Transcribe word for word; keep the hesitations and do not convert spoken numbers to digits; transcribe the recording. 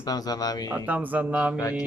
Tam za nami. A tam za nami.